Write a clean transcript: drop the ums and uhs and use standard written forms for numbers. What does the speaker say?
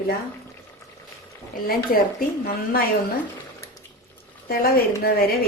എല്ലാം ചേർത്തി നന്നായി ഒന്ന് തിള വരുന്നവരെ.